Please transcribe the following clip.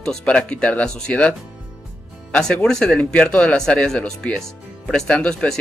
Para quitar la suciedad. Asegúrese de limpiar todas las áreas de los pies, prestando especial